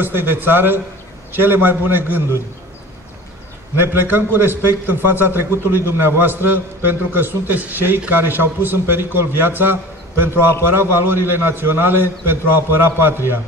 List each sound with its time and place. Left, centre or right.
0.0 s a man's voice: right
3.7 s a man's voice: right